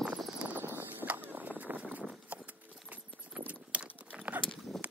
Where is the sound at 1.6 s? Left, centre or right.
Right.